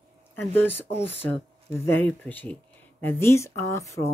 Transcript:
And those also very pretty. Now these are from